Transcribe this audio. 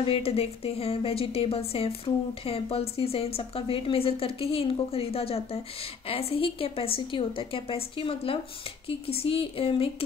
Wait देखते हैं, vegetables हैं, फ्रूट हैं, पल्सेस हैं, इन सबका वेट मेज़र करके ही इनको ख़रीदा जाता है। ऐसे ही कैपेसिटी होता है। कैपेसिटी मतलब कि किसी में।